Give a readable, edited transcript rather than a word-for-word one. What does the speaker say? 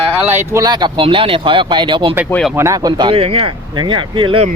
อะไรธุระกับผมแล้วเนี่ยถอยออกไปเดี๋ยวผมไปคุยกับหัวหน้าคนก่อน คืออย่างเงี้ยพี่เริ่ม